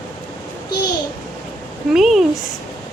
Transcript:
কি? মিস।